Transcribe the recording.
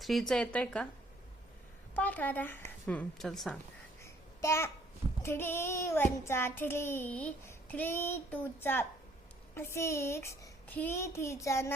थ्रीचं येतंय का? पाठ आता. चल सांग. त्या 3 1चा 3, 3 2चा 6, 3 3चा.